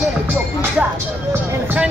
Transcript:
Medio cruzado. El.